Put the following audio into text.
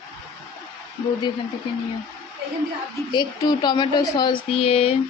বৌদি এখান থেকে নিও একটু টমেটো সস দিয়ে।